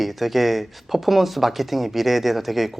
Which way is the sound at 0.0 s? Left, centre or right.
Centre.